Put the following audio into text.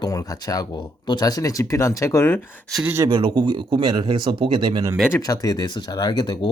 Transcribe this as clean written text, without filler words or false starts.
활동을 같이 하고 또 자신이 집필한 책을 시리즈별로 구매를 해서 보게 되면은 매집 차트에 대해서 잘 알게 되고.